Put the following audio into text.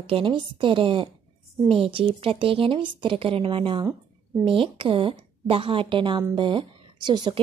ගැන විස්තර. මේ ජීප් රථය ගැන විස්තර කරනවා නම් මේක 18 නම්බර් සුසුකි.